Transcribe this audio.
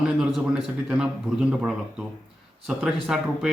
Online अर्ज भरण्यासाठी त्यांना भुर्दंड पडावा लागतो. 1760 रुपये.